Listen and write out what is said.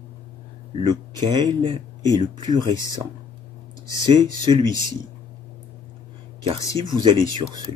Lequel est le plus récent? C'est celui-ci. Car si vous allez sur